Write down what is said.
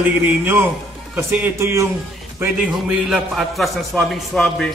Daliri nyo. Kasi ito yung pwedeng humila paatras ng swabing-swabe.